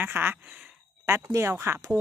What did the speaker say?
นะคะ แป๊บเดียวค่ะพุ่